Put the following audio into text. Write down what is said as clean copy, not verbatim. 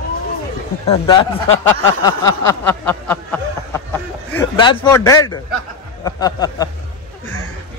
That's for dead.